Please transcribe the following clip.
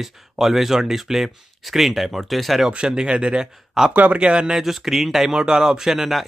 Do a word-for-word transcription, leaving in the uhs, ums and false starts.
Always on display, screen time out, तो ये सारे ऑप्शन दिखाई दे रहे हैं। आपको यहाँ पर क्या करना है, जो screen time out वाला ऑप्शन है ना,